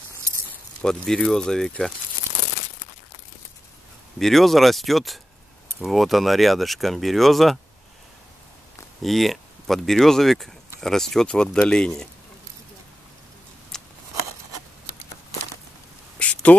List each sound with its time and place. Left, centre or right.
0.8 s speech: centre
4.2 s speech: centre
9.0 s speech: centre
13.7 s scissors: centre
16.2 s a sound: left